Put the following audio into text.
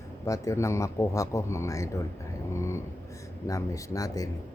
But yun ang makuha ko, mga idol, yung na-miss natin.